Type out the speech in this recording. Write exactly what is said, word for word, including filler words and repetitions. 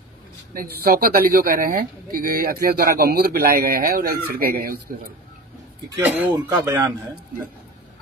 नहीं, शौकत अली जो कह रहे हैं कि अखिलेश द्वारा गौमूत्र पिलाया गया है और छिड़के गए हैं उसके बारे में। कि क्या वो उनका बयान है।